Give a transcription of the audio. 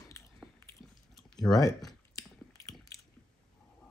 You're right.